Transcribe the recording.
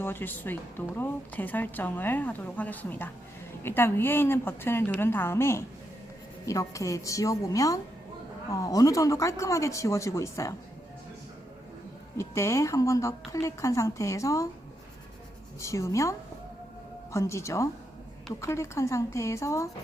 지워질 수 있도록 재설정을 하도록 하겠습니다. 일단 위에 있는 버튼을 누른 다음에 이렇게 지워보면 어느 정도 깔끔하게 지워지고 있어요. 이때 한 번 더 클릭한 상태에서 지우면 번지죠. 또 클릭한 상태에서.